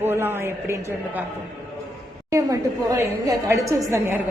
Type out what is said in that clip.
போகலாம் எப்படின்னு சொல்லிட்டு பார்ப்போம். மட்டும் போகிறோம். எங்கே கடிச்சு வச்சு தனியாக இருக்கும்.